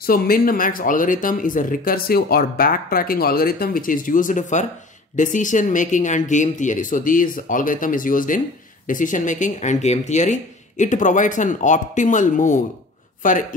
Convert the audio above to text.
So min-max algorithm is a recursive or backtracking algorithm which is used for decision making and game theory. So this algorithm is used in decision making and game theory. It provides an optimal move for